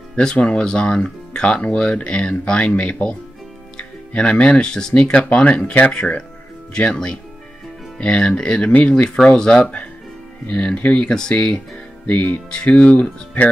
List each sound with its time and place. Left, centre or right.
0.1 s speech: centre
9.6 s speech: left
11.1 s speech: centre
12.1 s speech: left